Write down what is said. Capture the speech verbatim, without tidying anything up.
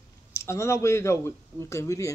Another way that we, we can really